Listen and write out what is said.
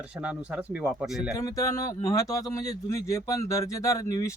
मार्गदर्शनानुसारच मी वापरलेले आहे. शेतकरी मित्रांनो, महत्वाचं म्हणजे तुम्ही जे पण दर्जेदार निविष्ट.